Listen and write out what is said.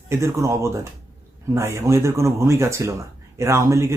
এদের কোনো অবদান নাই এবং এদের কোনো ভূমিকা ছিল না। এরা আওয়ামী লীগের।